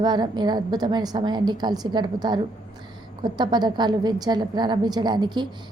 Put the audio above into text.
ద్వారా మీరు అద్భుతమైన సమయాన్ని కలిసి గడుపుతారు. కొత్త పథకాలు, వెంచర్లు ప్రారంభించడానికి.